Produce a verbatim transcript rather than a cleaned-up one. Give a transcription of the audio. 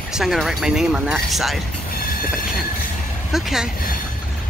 So I'm gonna write my name on that side if I can. Okay.